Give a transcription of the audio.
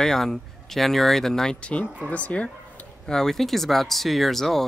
On January the 19th of this year. We think he's about 2 years old.